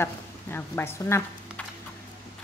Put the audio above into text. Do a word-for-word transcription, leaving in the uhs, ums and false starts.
Tập à, bài số năm.